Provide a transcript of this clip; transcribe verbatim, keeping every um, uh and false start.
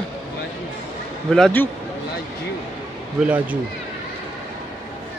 विलाजू विलाजू।